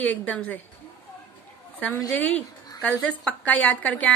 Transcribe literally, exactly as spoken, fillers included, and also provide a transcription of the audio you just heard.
एकदम से, समझ गई? कल से पक्का याद करके।